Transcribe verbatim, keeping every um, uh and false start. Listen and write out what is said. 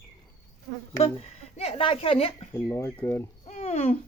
เนี่ยได้แค่เนี้ย มันน้อยเกิน อืม